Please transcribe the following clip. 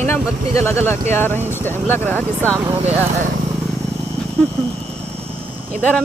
ना बत्ती जला जला के आ रहे हैं इस टाइम, लग रहा है कि शाम हो गया है। इधर।